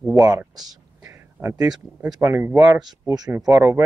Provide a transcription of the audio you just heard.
quarks. And these expanding quarks pushing far away.